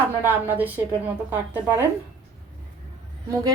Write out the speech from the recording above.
আপনারা আপনাদের শেপের মতো কাটতে পারেন। মুগের।